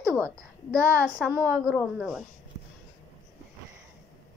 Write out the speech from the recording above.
Вот, до самого огромного.